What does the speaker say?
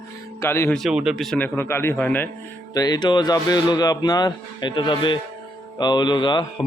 কালি হয়েছে, ওটার পিছনে এখনো কালি হয় নাই। তো এটাও যাবে হলো গা আপনার, এটা যাবে হলো গা।